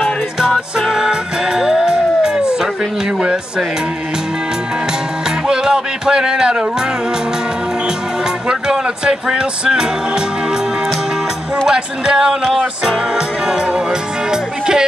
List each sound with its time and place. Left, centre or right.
0.7 s music: centre
3.2 s speech: right
5.5 s speech: centre
8.5 s speech: centre
11.6 s music: centre